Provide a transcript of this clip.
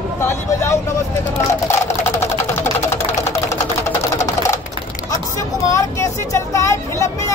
ताली बजाओ, नमस्ते करना। अक्षय कुमार कैसे चलता है फिल्म में?